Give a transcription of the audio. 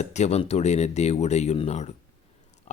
సత్యవంతుడైన దేవుడై ఉన్నాడు.